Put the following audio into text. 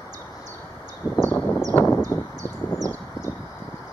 (no speech)